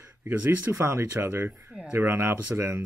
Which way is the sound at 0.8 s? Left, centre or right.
Right.